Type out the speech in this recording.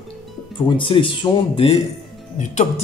Pour une sélection du top